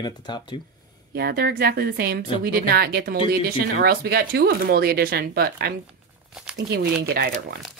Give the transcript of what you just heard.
At the top two? Yeah, they're exactly the same. So we did not get the moldy edition, or else we got two of the moldy edition, but I'm thinking we didn't get either one.